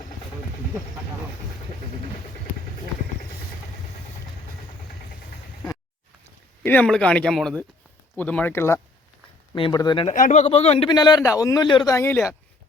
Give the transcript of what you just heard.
ഇനി നമ്മൾ കാണിക്കാൻ പോണത് പുതുമഴയ്ക്കുള്ള മീൻ പിടുത്തം. രണ്ട് പക്ക പോകോ, എന്റെ പിന്നാലെ വരണ്ട, ഒന്നുമില്ല, ഒരു താങ്ങിയില്ല.